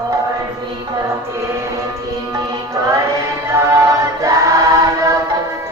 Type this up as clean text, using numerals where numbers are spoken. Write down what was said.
গর্বিতকে তিনি করেন লজ্জানত।